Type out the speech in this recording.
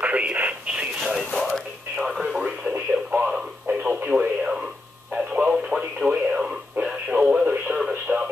Creek, Seaside Park, Shark River Reef, and Ship Bottom until 2 a.m. At 12:22 a.m., National Weather Service.